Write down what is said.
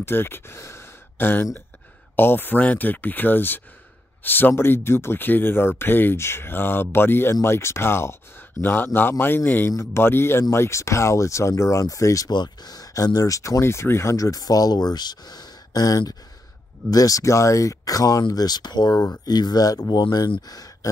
And all frantic because somebody duplicated our page, Buddy and Mike's Pal. Not my name, Buddy and Mike's Pal it's under on Facebook. And there's 2,300 followers. And this guy conned this poor Yvette woman.